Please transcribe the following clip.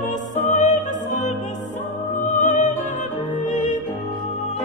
Salve, salve, salve, vita.